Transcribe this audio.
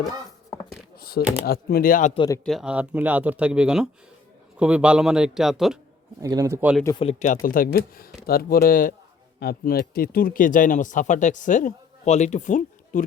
8 মিলিয়া আতর, একটি 8 মিলিয়া আতর থাকবে এখানে, খুবই ভালো মানের একটি আতর, এগুলোর মধ্যে কোয়ালিটিফুল একটি আতর থাকবে। তারপরে আপনার একটি তুর্কি যাই না সাফাটেক্সের কোয়ালিটি ফুল।